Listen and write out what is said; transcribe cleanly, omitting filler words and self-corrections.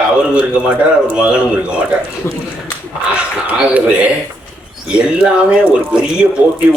அவரும் இருக்க மாட்டார், அவர் மகனும் இருக்க மாட்டார். ஆகவே எல்லாமே ஒரு பெரிய போட்டி.